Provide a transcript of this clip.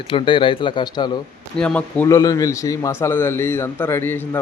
ఇట్లుంటాయి రైతుల కష్టాలు. నీ అమ్మ కూలోళ్ళని పిలిచి మసాలా చల్లి ఇదంతా రెడీ చేసిన.